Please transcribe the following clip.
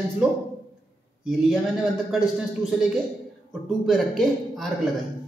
लो, ये लिया मैंने 1 तक का डिस्टेंस 2 से लेके और 2 पे रख के आर्क लगाई।